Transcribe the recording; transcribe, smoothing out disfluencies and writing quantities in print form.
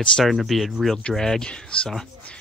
It's starting to be a real drag, so.